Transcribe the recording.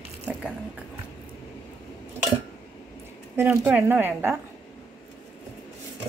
വെക്കാം നമുക്ക്. ഇതിനൊട്ടും എണ്ണ വേണ്ട.